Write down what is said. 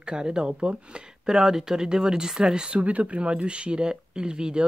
Dopo, però ho detto devo registrare subito prima di uscire il video.